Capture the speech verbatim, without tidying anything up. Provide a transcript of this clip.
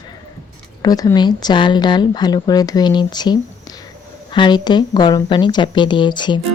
প্রথমে চাল ডাল ভালো করে ধুয়ে নিচ্ছি। হাঁড়িতে গরম পানি চাপিয়ে দিয়েছি।